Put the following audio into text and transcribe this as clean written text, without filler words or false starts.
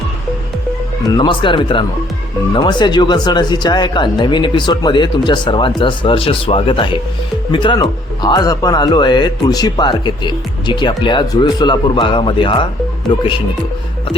नमस्कार मित्रांनो, नमस्ते जिओ कन्सल्टन्सीच्या एका नवीन एपिसोडमध्ये तुमच्या सर्वांचं सहर्ष स्वागत आहे. मित्रांनो, आज आपण आलो आहे तुळशी पार्क येथे, जे की आपल्या जुळे सोलापूर भागामध्ये हा लोकेशन येतो. आता.